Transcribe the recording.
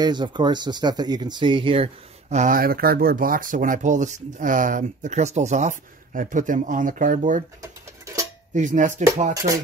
Of course, the stuff that you can see here. I have a cardboard box, so when I pull the crystals off, I put them on the cardboard. These nested pots right